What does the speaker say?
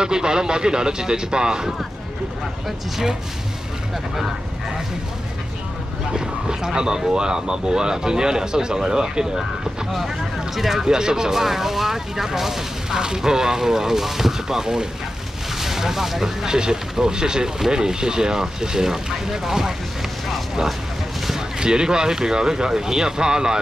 几百拢无要紧啊，拢一个100。一箱。啊嘛无啊啦，嘛无啊啦，剩遐尔算上来了，紧来。你也算上来。好啊，其他帮我算。好啊，好啊，好啊，100块尔。谢谢，好，谢谢美女，谢谢啊，谢谢啊。来，姐，你看彼边啊，欲共耳仔拍来。